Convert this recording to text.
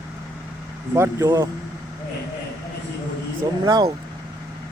บอสโจ สมเล่า